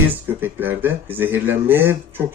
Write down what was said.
Köpeklerde zehirlenmeye çok